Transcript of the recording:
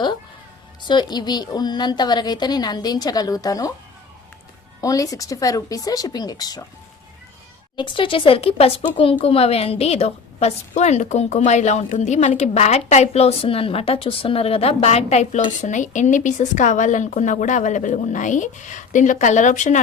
So ఇవి ఉన్నంత వరకు అయితే నేను అందించగలుగుతాను. Only 65 rupees, shipping extra. Next వచ్చేసరికి పసుపు కుంకుమవే అండి. ఇదో పసుపు అండ్ కుంకుమ ఇలా ఉంటుంది. మనకి బ్యాగ్ టైప్లో వస్తుంది అనమాట. చూస్తున్నారు కదా, బ్యాగ్ టైప్లో వస్తున్నాయి. ఎన్ని పీసెస్ కావాలనుకున్నా కూడా అవైలబుల్గా ఉన్నాయి. దీంట్లో కలర్ ఆప్షన్.